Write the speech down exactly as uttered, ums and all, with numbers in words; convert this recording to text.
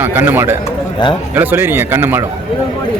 ஆ, கண்ணு மாடு எவ்வளோ சொல்லிடுறீங்க? கண்ணு மாடும்.